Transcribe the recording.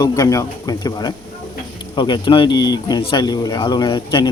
3ကက်မြောက်ခွင်ဖြစ်ပါတယ်ဟုတ်ကဲ့ကျွန်တော်ဒီခွင် site လေးကိုလည်းအားလုံးလည်းကြိုက်နေ။